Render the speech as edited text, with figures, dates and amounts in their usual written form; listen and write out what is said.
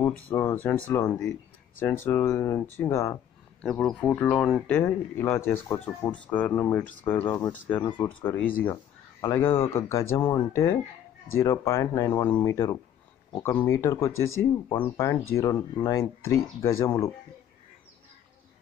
సెంట్స్లో ఉంది. సెంట్స్ నుంచి ఇంకా ఇప్పుడు ఫూట్లో ఉంటే ఇలా చేసుకోవచ్చు, foot స్క్వేర్ను metre స్క్వేర్గా, metre స్క్వేర్ను foot square ఈజీగా. అలాగే ఒక గజము అంటే 0.91 మీటరు. ఒక మీటర్కి వచ్చేసి 1.093 గజములు.